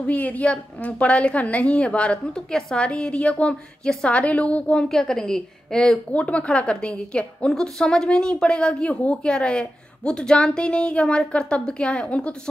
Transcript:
भी एरिया पढ़ा लिखा नहीं है भारत में, तो क्या सारे एरिया को हम या सारे लोगों को हम क्या करेंगे, कोर्ट में खड़ा कर देंगे क्या? उनको तो समझ में नहीं पड़ेगा कि ये हो क्या रहा है, वो तो जानते ही नहीं कि हमारे कर्तव्य क्या है, उनको तो।